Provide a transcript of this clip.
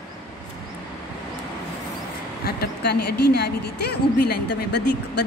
આ ટપકાને અડીને આવી રીતે ઊભી લાઈન તમે બધી.